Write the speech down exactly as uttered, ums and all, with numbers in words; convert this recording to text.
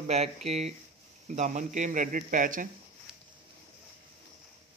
Back के दामन के एम्ब्रॉयडर्ड पैच हैं।